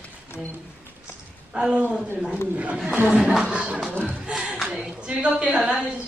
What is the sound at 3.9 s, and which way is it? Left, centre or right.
Speech, left.